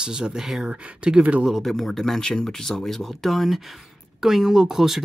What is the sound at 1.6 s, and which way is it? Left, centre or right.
Speech, centre.